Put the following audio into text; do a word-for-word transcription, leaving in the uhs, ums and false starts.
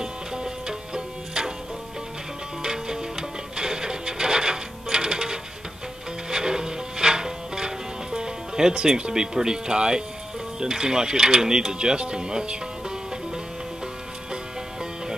Head seems to be pretty tight. Doesn't seem like it really needs adjusting much.